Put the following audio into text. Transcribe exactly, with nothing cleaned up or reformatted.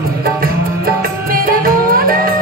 मेरे मौला।